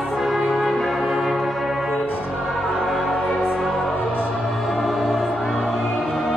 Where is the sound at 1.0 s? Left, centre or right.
Centre.